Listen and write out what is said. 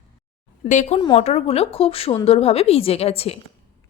দেখুন, মটরগুলো খুব সুন্দরভাবে ভিজে গেছে।